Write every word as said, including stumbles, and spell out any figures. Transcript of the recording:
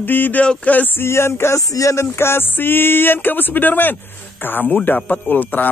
Wadidaw, kasihan, kasihan, dan kasihan kamu Spiderman. Kamu dapat Ultra.